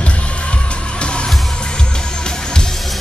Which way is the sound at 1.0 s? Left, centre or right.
Left.